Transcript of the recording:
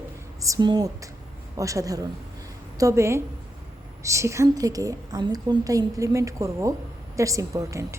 Smooth, অসাধারণ। তবে সেখান থেকে আমি কোনটা ইমপ্লিমেন্ট করব, that's important.